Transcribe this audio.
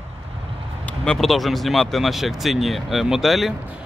Ми продовжуємо знімати наші акційні моделі.